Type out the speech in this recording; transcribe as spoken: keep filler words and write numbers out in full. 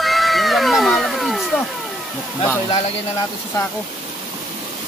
Ulam na mga kalapatids, no? Mukbang. So ilalagay na natin sa sako.